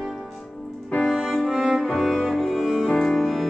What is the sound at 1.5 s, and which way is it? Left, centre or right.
Music, centre.